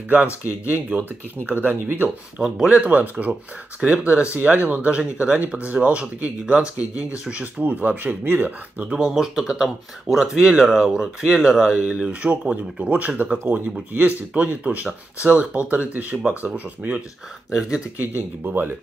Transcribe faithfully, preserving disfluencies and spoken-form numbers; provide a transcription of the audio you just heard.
Гигантские деньги, он таких никогда не видел. Он, более того, я вам скажу, скрепный россиянин, он даже никогда не подозревал, что такие гигантские деньги существуют вообще в мире. Но думал, может, только там у Ротвеллера, у Рокфеллера или еще кого-нибудь, у Ротшильда какого-нибудь есть, и то не точно. Целых полторы тысячи баксов. Вы что, смеетесь? Где такие деньги бывали?